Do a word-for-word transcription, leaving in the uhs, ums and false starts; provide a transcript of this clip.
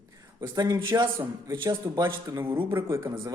Останнім часом ви часто бачите нову рубрику, яка називається.